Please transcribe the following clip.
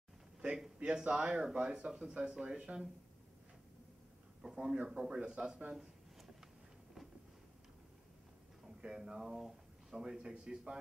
Take BSI or body substance isolation. Perform your appropriate assessment. Okay, now somebody takes C-spine.